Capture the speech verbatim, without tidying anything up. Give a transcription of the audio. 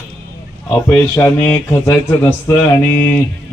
अपयशाने खचायचं नसतं आणि.